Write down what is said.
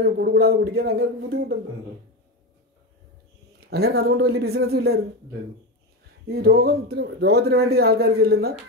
കൂടാതെ കുടിക്കാൻ അങ്ങനെ ബുദ്ധിമുട്ടുണ്ട്. അങ്ങനെ അതുകൊണ്ട് വലിയ ബിസിനസ്സും ഇല്ലായിരുന്നു. ഈ രോഗത്തിന് വേണ്ടി ആൾക്കാർ ചെല്ലുന്ന.